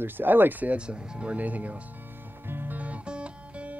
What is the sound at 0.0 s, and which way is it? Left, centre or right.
Speech, right.